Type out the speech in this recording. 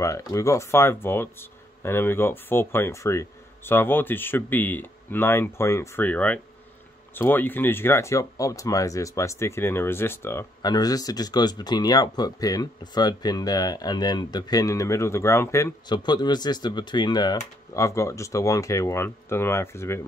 Right, we've got 5 volts and then we've got 4.3. So our voltage should be 9.3, right? So what you can do is you can actually optimize this by sticking in a resistor, and the resistor just goes between the output pin, the third pin there, and then the pin in the middle of the ground pin. So put the resistor between there. I've got just a 1K one, doesn't matter if it's a bit